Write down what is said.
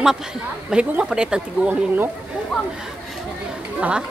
Mahigugma pa dahil tiguang yun, no? Ha?